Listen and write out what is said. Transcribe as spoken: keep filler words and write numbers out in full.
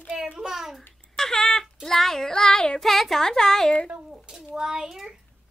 They're mine. Liar, liar, pants on fire. Wire.